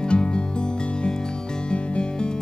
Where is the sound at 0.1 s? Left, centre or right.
Left.